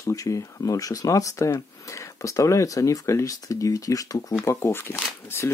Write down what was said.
Случае 0,16. Поставляются они в количестве 9 штук в упаковке.